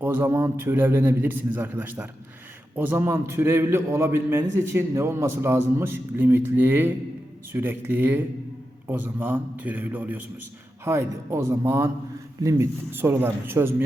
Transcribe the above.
O zaman türevlenebilirsiniz arkadaşlar. O zaman türevli olabilmeniz için ne olması lazımmış? Limitli, sürekli, o zaman türevli oluyorsunuz. Haydi o zaman limit sorularını çözmeye.